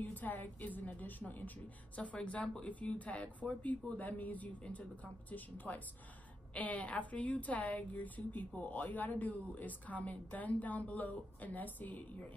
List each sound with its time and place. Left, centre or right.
0.0 s a woman's voice: left
2.0 s a woman's voice: left